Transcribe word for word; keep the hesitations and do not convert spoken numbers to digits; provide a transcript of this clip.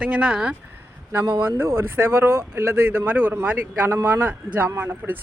பார்த்தீங்கன்னா நம்ம வந்து ஒரு செவரோ இல்லது இது மாதிரி ஒரு மாதிரி கனமான ஜாமானை பிடிச்சி.